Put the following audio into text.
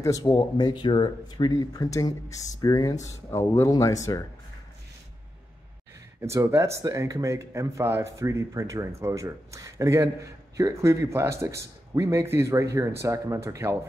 This will make your 3D printing experience a little nicer. And so that's the AnkerMake M5 3D printer enclosure. And again, here at Clearview Plastics, we make these right here in Sacramento, California.